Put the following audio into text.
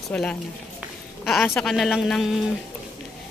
Wala na. Aasa ka na lang ng